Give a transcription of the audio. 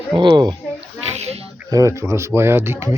Oo. Evet, burası bayağı dikmiş.